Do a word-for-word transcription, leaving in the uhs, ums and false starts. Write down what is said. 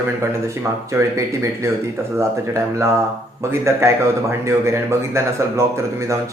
कडनं जशी मागच्या वेळी पेटी भेटली होती, तसंच आताच्या टाइमला बघितलं काय काय होतं भांडी वगैरे. आणि बघितलं नसेल ब्लॉग तर तुम्ही जाऊन.